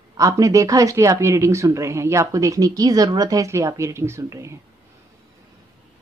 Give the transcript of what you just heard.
आपने देखा इसलिए आप ये रीडिंग सुन रहे हैं, या आपको देखने की जरूरत है इसलिए आप ये रीडिंग सुन रहे हैं।